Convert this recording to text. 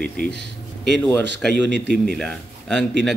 In worse, ka-unity team nila ang pinag